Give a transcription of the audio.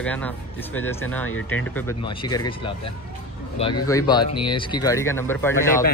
लगा ना, इस वजह से ना ये टेंट पे बदमाशी करके चलाता है। बाकी कोई बात नहीं है। इसकी गाड़ी का नंबर पढ़ लें आप।